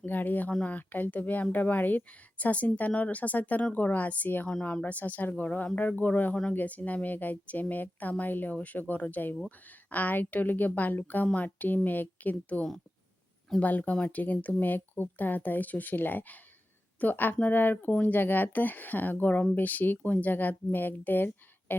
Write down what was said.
গাড়ি এখনো আটটাইল। তবে আমরা বাড়ির চাচাইতানোর গড় আছি এখনো, আমরা চাচার গড়, আমরা গড় এখনো গেছি না, মেঘ আইছে, মেঘ থামাইলে অবশ্য গড় যাইব। আর একটা হইলো গিয়ে বালুকা মাটি মেঘ, কিন্তু বালুকা মাটি কিন্তু মেঘ খুব তাড়াতাড়ি শুষিলায়। তো আপনারা কোন জায়গাত গরম বেশি, কোন জায়গাত মেঘদের?